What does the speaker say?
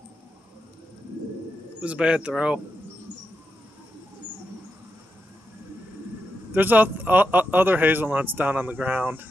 It was a bad throw. There's other hazelnuts down on the ground.